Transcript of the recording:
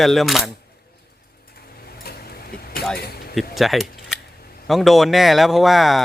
เริ่มมัน ติดใจ ติดใจ ต้องโดนแน่แล้วเพราะว่า